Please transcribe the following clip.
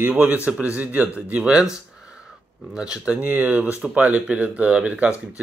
Его вице-президент Ди Вэнс, значит, они выступали перед американским